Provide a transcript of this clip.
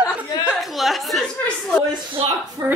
Yeah, classic. Boys flock for